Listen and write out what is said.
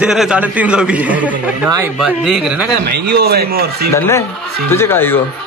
350 की। नहीं बस देख रहे ना क्या महंगी हो गई। धन्य तुझे का हो?